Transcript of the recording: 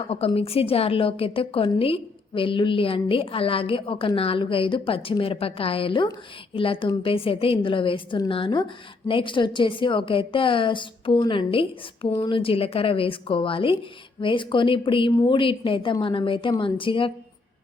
ఒక మిక్సీ జార్లోకి అయితే కొన్ని వెల్లుల్లి అండి, అలాగే ఒక 4-5 పచ్చిమిరపకాయలు ఇలా తుంపేసి అయితే ఇందులో వేస్తున్నాను. నెక్స్ట్ వచ్చేసి ఒక అయితే స్పూన్ అండి, స్పూను జీలకర్ర వేసుకోవాలి. వేసుకొని ఇప్పుడు ఈ మూడింటిని అయితే మనమైతే మంచిగా